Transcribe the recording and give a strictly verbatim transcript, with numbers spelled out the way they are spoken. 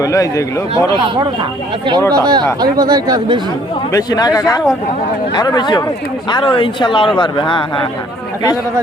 হলো এই যেগুলো বড় বড়টা, হ্যাঁ। আলুর বাজার একটু বেশি। বেশি না কাকা? আরো বেশি হবে, আরো ইনশাল্লাহ আরো বাড়বে। হ্যাঁ হ্যাঁ হ্যাঁ।